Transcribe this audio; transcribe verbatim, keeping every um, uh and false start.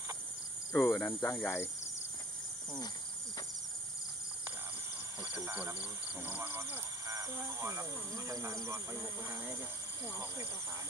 เออนั่นจ้างใหญ่ ให้สูงก่อนเลย ไปหมุนไปหมกไปทางไหนเนี่ย หัวสุดอะ